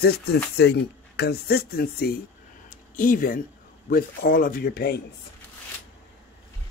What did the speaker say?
Consistency, even with all of your paints.